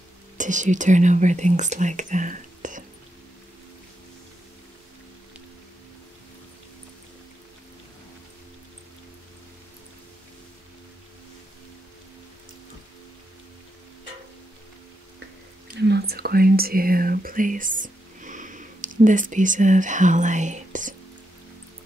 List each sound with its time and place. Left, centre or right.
0.4 s speech: right
15.9 s speech: right